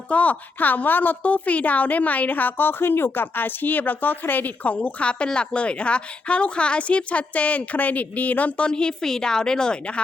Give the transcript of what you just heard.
ก็ถามว่ารถตู้ฟรีดาวน์ได้ไหมนะคะ ก็ขึ้นอยู่กับอาชีพแล้วก็เครดิตของลูกค้าเป็นหลักเลยนะคะ ถ้าลูกค้าอาชีพชัดเจนเครดิตดีเริ่มต้นที่ฟรีดาวน์ได้เลยนะคะ